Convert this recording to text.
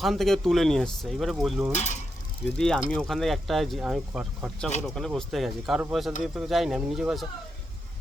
ওখান থেকে তুলে নিয়ে এসছে। এবারে বলুন, যদি আমি ওখান থেকে একটা আমি খরচা করে ওখানে বসতে গেছি, কারোর পয়সা দিয়ে তো যাইনি, আমি নিজে পয়সা।